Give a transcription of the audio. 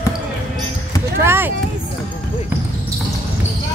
Good try.